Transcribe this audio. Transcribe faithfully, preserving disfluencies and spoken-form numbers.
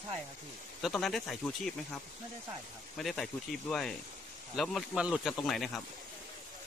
ใช่ครับพี่ แล้วตอนนั้นได้ใส่ชูชีพไหมครับ ไม่ได้ใส่ครับ ไม่ได้ใส่ชูชีพด้วย แล้วมันมันหลุดกันตรงไหนเนะครับ